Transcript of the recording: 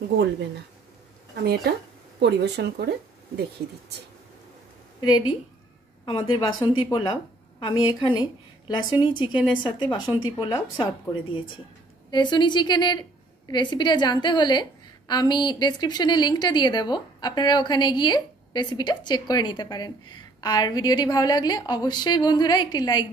গলবে না। আমি এটা পরিবেশন করে দেখিয়ে দিচ্ছি। রেডি আমাদের বাসন্তী পোলাও। আমি এখানে লেসুনি চিকেনের সাথে বাসন্তী পোলাও সার্ভ করে দিয়েছি। লেসুনি চিকেনের রেসিপিটা জানতে হলে আমি ডেসক্রিপশনে লিঙ্কটা দিয়ে দেবো, আপনারা ওখানে গিয়ে রেসিপিটা চেক করে নিতে পারেন। আর ভিডিওটি ভালো লাগলে অবশ্যই বন্ধুরা একটি লাইক।